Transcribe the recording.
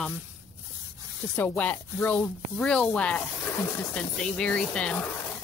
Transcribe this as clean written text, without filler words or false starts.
Just a wet, real, real wet consistency, very thin.